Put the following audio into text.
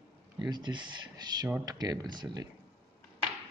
Use this short cables only.